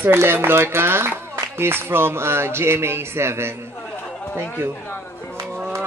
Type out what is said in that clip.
Sir Lem Lorca. He's from GMA 7. Thank you.